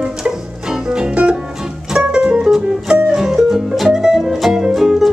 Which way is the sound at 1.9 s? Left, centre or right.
Centre.